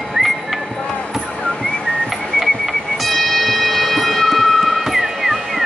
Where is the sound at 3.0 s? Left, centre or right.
Centre.